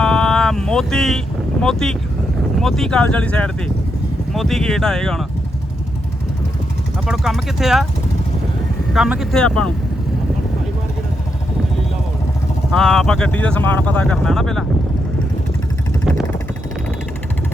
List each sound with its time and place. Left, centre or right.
0.0 s vehicle: centre
1.6 s speech: centre
7.1 s speech: centre
8.9 s speech: centre
12.7 s speech: centre